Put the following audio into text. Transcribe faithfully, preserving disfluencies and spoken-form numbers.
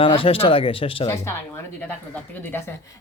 না না, শেষটার আগে, শেষটার আগে। শেষটার আগে মানে দুইটা থাকলো, তার থেকে দুইটা আছে।